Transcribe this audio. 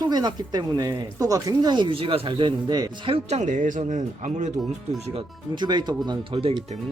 속에 놨기 때문에 습도가 굉장히 유지가 잘 되는데, 사육장 내에서는 아무래도 온습도 유지가 인큐베이터보다는 덜 되기 때문에.